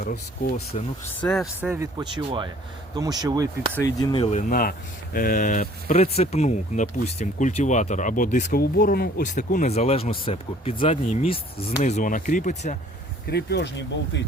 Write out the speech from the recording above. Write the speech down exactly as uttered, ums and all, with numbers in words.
Розкоси, ну все, все відпочиває. Тому що ви підсоєдинили на е, прицепну, допустим, культиватор або дискову борону, ось таку незалежну сцепку. Під задній міст знизу вона кріпиться. Кріпежні болти.